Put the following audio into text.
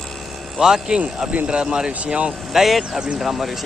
Walking அப்படின்ற மாதிரி விஷயம், டயட் அப்படின்ற மாதிரி விஷயம்.